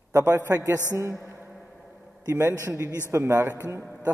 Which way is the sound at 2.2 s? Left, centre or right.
Right.